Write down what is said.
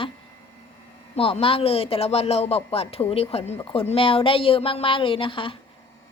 เหมาะมากเลย แต่ละวันเราแบบกวาดถูดิขนแมวได้เยอะมากๆเลยนะคะ